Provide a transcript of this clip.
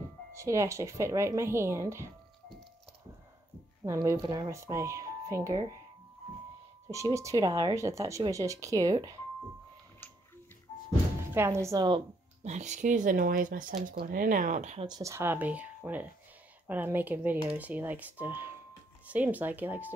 She'd actually fit right in my hand. And I'm moving her with my finger. So she was $2. I thought she was just cute. Found these little, excuse the noise, my son's going in and out. That's his hobby. When I'm making videos, he likes to, seems like he likes to